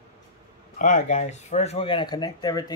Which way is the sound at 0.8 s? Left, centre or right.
Left.